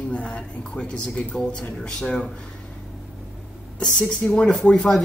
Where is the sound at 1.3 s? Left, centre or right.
Left.